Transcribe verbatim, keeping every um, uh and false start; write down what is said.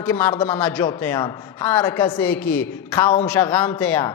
ки мардума наҷот диҳанд. Ҳар касе ки қавмша ғам тея.